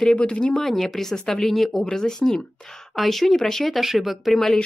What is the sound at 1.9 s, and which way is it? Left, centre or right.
Speech, centre.